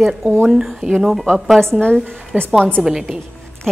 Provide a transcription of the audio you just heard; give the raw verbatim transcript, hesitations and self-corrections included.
Their own, you know, uh, personal responsibility.